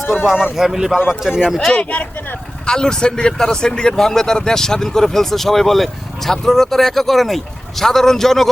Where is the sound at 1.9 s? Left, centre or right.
Left.